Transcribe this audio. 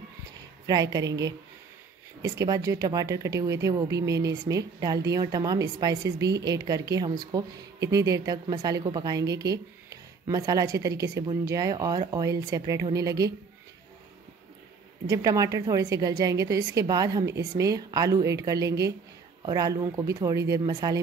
Fry करेंगे। इसके बाद जो टमाटर कटे हुए थे वो भी मैंने इसमें डाल दिए और तमाम स्पाइसेस भी ऐड करके हम उसको इतनी देर तक मसाले को पकाएंगे कि मसाला अच्छे तरीके से भुन जाए और ऑयल सेपरेट होने लगे। जब टमाटर थोड़े से गल जाएंगे तो इसके बाद हम इसमें आलू ऐड कर लेंगे और आलूओं को भी थोड़ी देर मसाले।